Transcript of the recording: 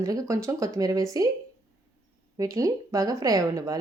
అందులోకి కొంచెం కొత్తిమీర వేసి వీటిని బాగా ఫ్రై అవ్వనివ్వాలి.